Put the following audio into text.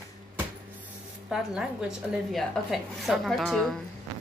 Bad language, Olivia. Okay, so part two.